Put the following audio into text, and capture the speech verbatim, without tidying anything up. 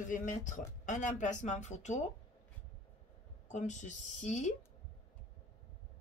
Je vais mettre un emplacement photo comme ceci.